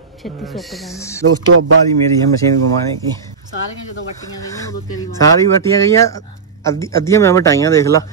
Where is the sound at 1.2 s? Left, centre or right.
Right.